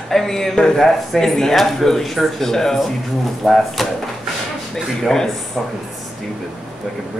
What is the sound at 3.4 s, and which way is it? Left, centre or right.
Speech, centre.